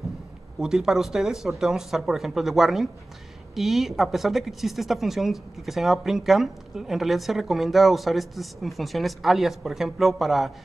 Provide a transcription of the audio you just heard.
útil para ustedes. Ahorita vamos a usar, por ejemplo, el de warning. Y a pesar de que existe esta función que se llama printcam, en realidad se recomienda usar estas funciones alias, por ejemplo, para